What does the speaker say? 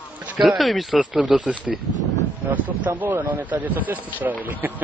Kto to vymyslel stĺp do cesty? No stĺp tam bol, no oni tady to cestu spravili.